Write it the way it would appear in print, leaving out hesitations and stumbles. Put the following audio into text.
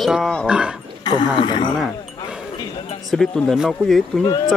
Sab cầu hài ntawm no na. Xws li tus ntawm no kuj yog ib tug nyuj txawj.